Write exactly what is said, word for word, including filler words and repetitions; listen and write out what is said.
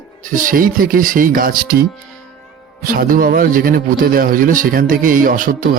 সেই থেকে সেই গাছটি সাধু বাবার যেখানে পুঁতে দেওয়া হয়েছিল, সেখান থেকে এই অশ্বত্থ।